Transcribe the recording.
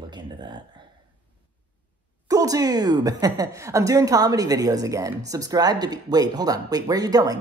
Look into that. GhoulTube! I'm doing comedy videos again. Subscribe to be- wait, hold on. Wait, where are you going?